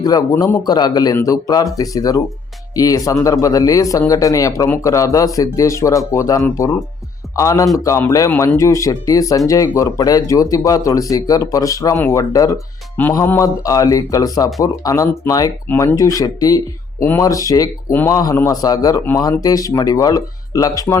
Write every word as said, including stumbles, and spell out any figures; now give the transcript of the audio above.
ಶೀಘ್ರ ಗುಣಮುಖರಾಗಲೆಂದು ಪ್ರಾರ್ಥಿಸಿದರು. ಈ ಸಂದರ್ಭದಲ್ಲಿ ಸಂಘಟನೆಯ ಪ್ರಮುಖರಾದ ಸಿದ್ದೇಶ್ವರ ಕೋದಾನ್ಪುರ್, ಆನಂದ್ ಕಾಂಬ್ಳೆ, ಮಂಜು ಶೆಟ್ಟಿ, ಸಂಜಯ್ ಘೋರ್ಪಡೆ, ಜ್ಯೋತಿಬಾ ತುಳಸಿಕರ್, ಪರಶುರಾಮ್ ವಡ್ಡರ್, ಮೊಹಮ್ಮದ್ ಆಲಿ ಕಳಸಾಪುರ್, ಅನಂತ್ ನಾಯ್ಕ್, ಮಂಜು ಶೆಟ್ಟಿ, ಉಮರ್ ಶೇಖ್, ಉಮಾ ಹನುಮಸಾಗರ್, ಮಹಂತೇಶ್ ಮಡಿವಾಳ್, ಲಕ್ಷ್ಮಣ್.